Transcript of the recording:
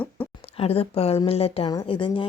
അടുത്ത പേൾ മില്ലറ്റാണ്. ഇത് ഞാൻ